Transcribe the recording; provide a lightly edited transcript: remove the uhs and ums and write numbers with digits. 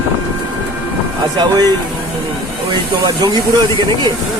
আচ্ছা, ওই ওই তোমার জঙ্গিপুরের ওদিকে নাকি?